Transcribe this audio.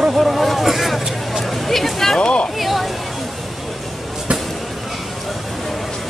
Bra!